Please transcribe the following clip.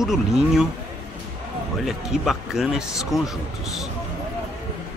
Linho. Olha que bacana esses conjuntos.